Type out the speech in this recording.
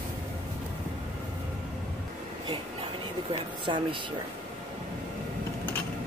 Okay, now I need to grab the zombie serum.